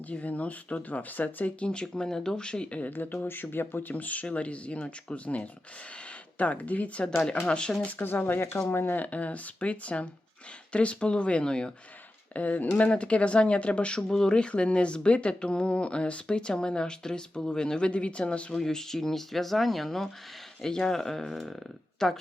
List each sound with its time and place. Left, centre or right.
0.1 s speech: left
2.8 s speech: left
7.8 s speech: left
8.0 s speech: left
9.0 s speech: left
12.3 s speech: left
18.5 s speech: centre